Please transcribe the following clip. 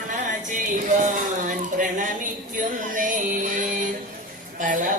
ചെയ്യുവാൻ പ്രണമിക്കുന്നേ. കള.